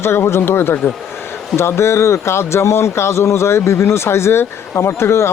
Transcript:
টাকা পর্যন্ত হয়ে থাকে। যাদের কাজ যেমন কাজ অনুযায়ী বিভিন্ন সাইজে আমার থেকে।